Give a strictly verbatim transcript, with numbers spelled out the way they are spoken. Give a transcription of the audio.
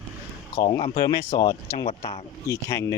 ของอำเภอแม่สอดจังหวัดตากอีกแห่งหนึ่ง